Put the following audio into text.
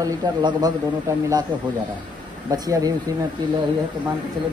Litre लगभग दोनों time मिला के हो जा रहा है। बछिया भी उसी में पी रही है, तो मान के चलिए।